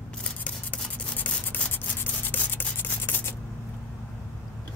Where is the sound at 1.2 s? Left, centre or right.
Left.